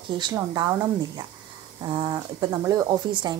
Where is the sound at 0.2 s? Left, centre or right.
Centre.